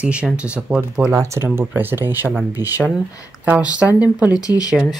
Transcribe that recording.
Decision to support Bola Tinubu presidential ambition, the outstanding politician.